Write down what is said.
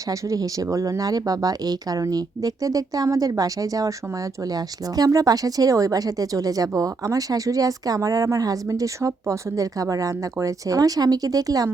শাশুড়ি হেসে বলল, না রে বাবা, এই কারণে। দেখতে দেখতে আমাদের বাসায় যাওয়ার সময়ও চলে আসলো। আজকে আমরা বাসা ছেড়ে ওই বাসাতে চলে যাব। আমার শাশুড়ি আজকে আমার আর আমার হাজবেন্ডের সব পছন্দের খাবার রান্না করেছে। আমার স্বামীকে দেখলাম।